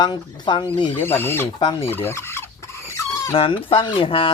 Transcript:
ฟังนี่เด้อบัดนี้นี่ ฟังนี่เด้อ นั่น ฟังนี่